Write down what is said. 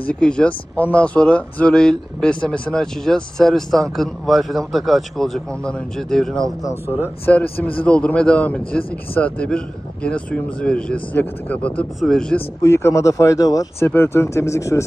Yıkayacağız. Ondan sonra dizel oil beslemesini açacağız. Servis tankın valfi de mutlaka açık olacak ondan önce devrini aldıktan sonra. Servisimizi doldurmaya devam edeceğiz. 2 saatte bir gene suyumuzu vereceğiz. Yakıtı kapatıp su vereceğiz. Bu yıkamada fayda var. Separatörün temizlik süresi